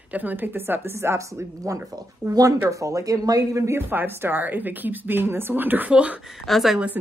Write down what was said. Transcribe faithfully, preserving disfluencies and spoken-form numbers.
Definitely pick this up. This is absolutely wonderful. Wonderful. Like, it might even be a five star if it keeps being this wonderful as I listen.